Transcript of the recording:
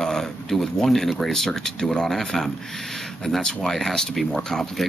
do with one integrated circuit to do it on FM. And that's why it has to be more complicated.